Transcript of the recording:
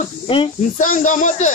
Msanga mote.